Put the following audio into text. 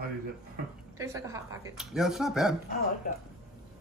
Tastes like a Hot Pocket. Yeah, it's not bad. I like that.